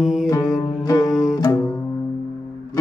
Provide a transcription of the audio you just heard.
ري ري دو.